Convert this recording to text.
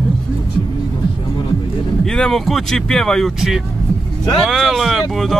Idemo kući pjevajući. Lele, buda.